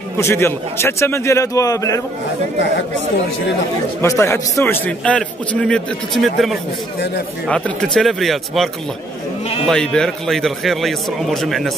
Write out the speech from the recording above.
كلشي ديال الله. شحال الثمن ديال هادو بالعلبه؟ هادو طاحت ب 26. باش طايحات ب 26,800 300 درهم الخوت. عاطينك 3000 ريال تبارك الله. الله يبارك، الله يدير الخير، الله ييسر أمور جميع الناس.